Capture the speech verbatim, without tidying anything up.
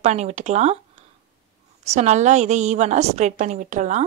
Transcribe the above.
பண்ணி விட்டுக்கலாம். ஸோ நல்லா இதை ஈவனாக ஸ்ப்ரெட் பண்ணி விட்டுறலாம்.